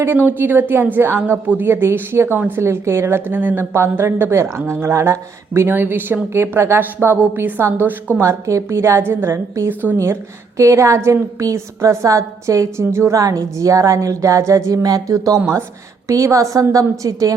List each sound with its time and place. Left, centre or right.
0.0 s a woman's voice: right
8.2 s a woman's voice: right
10.6 s a woman's voice: right